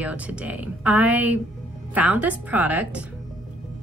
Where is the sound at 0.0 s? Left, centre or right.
Centre.